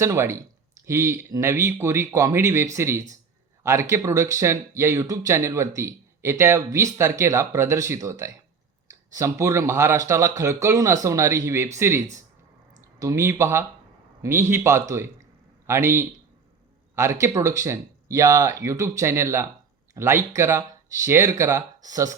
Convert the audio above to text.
वाडी ही नवी कोरी comedy web series RK production या यूट्यूब चॅनेलवरती येत्या 20 तारखेला प्रदर्शित होत आहे. संपूर्ण महाराष्ट्राला खळखळून हसवणारी ही वेबसिरीज तुम्हीही पहा, मीही पाहतोय आणि RK production या यूट्यूब चॅनेलला लाईक करा, शेअर करा, सबस्क्राईब.